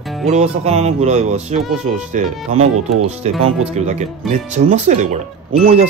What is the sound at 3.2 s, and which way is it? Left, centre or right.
Speech, centre.